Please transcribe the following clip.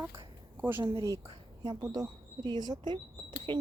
Так, кожен рік я буду різати потихеньку.